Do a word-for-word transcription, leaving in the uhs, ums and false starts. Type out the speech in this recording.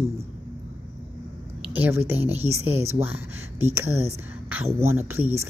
Everything that he says. Why? Because I want to please.